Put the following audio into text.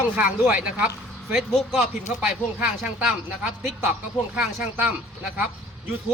องทางด้วยนะครับ Facebook ก็พิมพ์เข้าไปพ่วงข้างช่างตั้มนะครับ TikTok ก็พ่วงข้างช่างตั้มนะครับ YouTube.